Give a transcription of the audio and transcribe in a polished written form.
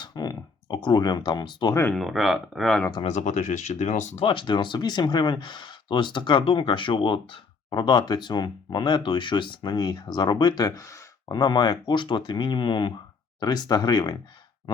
Ну, округлюємо там 100 гривень, ну, реально там я заплатив щось чи 92, чи 98 гривень. То ось така думка, що от продати цю монету і щось на ній заробити, вона має коштувати мінімум 300 гривень.